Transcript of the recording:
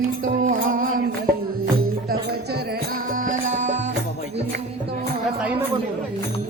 तो आम्ही तव चरणाला विनवितो आम्ही.